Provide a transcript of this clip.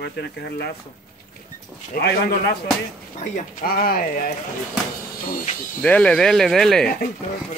Tiene que ser lazo. Ay, van dos lazos ahí. Ay, ay, ay. Dele, dele, dele.